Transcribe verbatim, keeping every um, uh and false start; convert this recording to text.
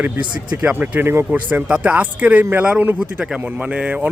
বিসিক থেকে আপনি ট্রেনিংও করছেন, তাতে আজকের এই মেলার অনুভূতিটা কেমন? মানে।